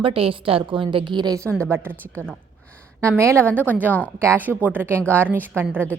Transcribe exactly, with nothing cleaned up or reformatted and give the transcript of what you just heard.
டேஸ்ட்டாக இருக்கும் இந்த கீ ரைஸும் இந்த பட்டர் சிக்கனும். நான் மேலே வந்து கொஞ்சம் கேஷ்யூ போட்டிருக்கேன் கார்னிஷ் பண்ணுறதுக்கு.